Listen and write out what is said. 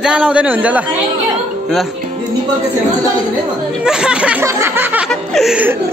जहाँ लाउँदैन हुन्छ ल। ल।